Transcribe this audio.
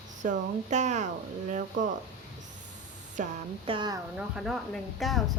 29 แล้วก็ 39 เนาะค่ะเนาะ19